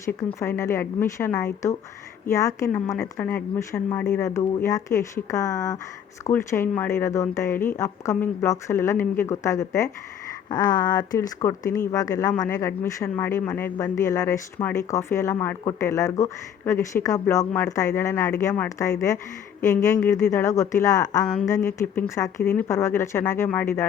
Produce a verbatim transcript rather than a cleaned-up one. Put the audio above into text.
ಯಶಿಕಂಗೆ finally admission ಆಯಿತು. ಯಾಕೆ ನಮ್ಮ ಮನೆ ಹತ್ರನೇ ಅಡ್ಮಿಷನ್ ಮಾಡಿರೋದು, ಯಾಕೆ ಯಶಿಕಾ ಸ್ಕೂಲ್ ಚೇಂಜ್ ಮಾಡಿರೋದು ಅಂತ ಹೇಳಿ ಅಪ್ಕಮಿಂಗ್ ಬ್ಲಾಗ್ಸಲ್ಲೆಲ್ಲ ನಿಮಗೆ ಗೊತ್ತಾಗುತ್ತೆ, ತಿಳಿಸ್ಕೊಡ್ತೀನಿ. ಇವಾಗೆಲ್ಲ ಮನೆಗೆ ಅಡ್ಮಿಷನ್ ಮಾಡಿ ಮನೆಗೆ ಬಂದು ಎಲ್ಲ ರೆಸ್ಟ್ ಮಾಡಿ ಕಾಫಿ ಎಲ್ಲ ಮಾಡಿಕೊಟ್ಟೆ ಎಲ್ಲರಿಗೂ. ಇವಾಗ ಯಶಿಕಾ ಬ್ಲಾಗ್ ಮಾಡ್ತಾ ಇದ್ದಾಳೆ, ನಾನು ಅಡುಗೆ ಮಾಡ್ತಾಯಿದ್ದೆ. ಹೆಂಗೆ ಹೆಂಗೆ ಹಿಡ್ದಿದ್ದಾಳೋ ಗೊತ್ತಿಲ್ಲ, ಹಂಗಂಗೆ ಕ್ಲಿಪ್ಪಿಂಗ್ಸ್ ಹಾಕಿದ್ದೀನಿ. ಪರವಾಗಿಲ್ಲ, ಚೆನ್ನಾಗೇ ಮಾಡಿದ್ದಾಳೆ.